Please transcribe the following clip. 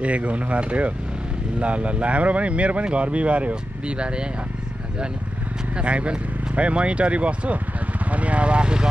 ए घुम्नु मात्रै हो। ल ल ल, हाम्रो पनि मेरो पनि घर बिहिबारे हो। बिहिबारे यहीँ। हजुर। अनि यहीँ पनि है, म इटरी बस्छु। अनि अब आफू।